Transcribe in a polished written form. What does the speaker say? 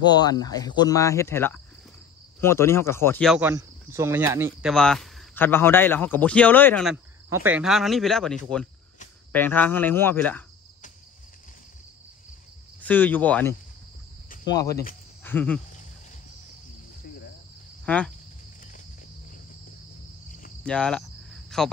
พ่ออันให้คนมาเฮ็ดให้ละ ฮั้วตัวนี้เฮาก็ขอเที่ยวก่อนช่วงระยะนี้ แต่ว่าคันว่าเฮาได้แล้วเฮาก็บ่เที่ยวเลยทางนั้น เฮาแปลงทางทางนี้พี้ละบัดนี้ทุกคน แปลงทางข้างในฮั้วพี้ละ ซื่ออยู่บ่อันนี้ ฮั้วเพิ่นนี่ ซื่อแล้ว ฮะ อย่าละ เข้าไ